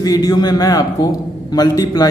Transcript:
Video में मैं आपको मल्टीप्लाई।